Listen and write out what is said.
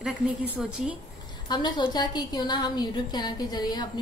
रखने की सोची। हमने सोचा कि क्यों ना हम YouTube channel के जरिए अपनी।